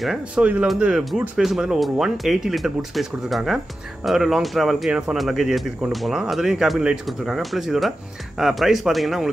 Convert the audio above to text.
So இதில் வந்து boot space பார்த்தீங்கன்னா ஒரு 180 litre boot space கொடுத்துருக்காங்க. ஒரு லாங் ட்ராவலுக்கு எனஃபான லக்கேஜ் ஏற்றிட்டு கொண்டு போகலாம். அதுலேயும் கேபின் லைட்ஸ் கொடுத்துருக்காங்க. ப்ளஸ் இதோட ப்ரைஸ் பார்த்தீங்கன்னா உங்களுக்கு.